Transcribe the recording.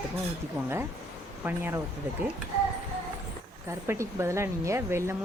ஊற்றிக்கோங்க பணியாரம் ஊற்றுறதுக்கு. கருப்பட்டிக்கு பதிலாக நீங்கள் வெல்லமும்.